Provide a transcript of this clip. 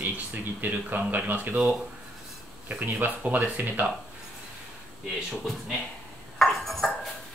行き過ぎてる感がありますけど、逆に言えばそこまで攻めた、証拠ですね。はい。